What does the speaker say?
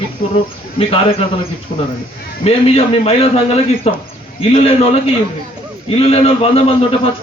ఇచ్చుకుర్రు, మీ కార్యకర్తలకు ఇచ్చుకున్నారని. మేము ఇయ్యం, మీ మహిళా సంఘాలకు ఇస్తాం. ఇల్లు లేని వాళ్ళకి ఇవ్వండి. ఇల్లు లేని వాళ్ళు 100 మంది ఉంటే ఫస్ట్.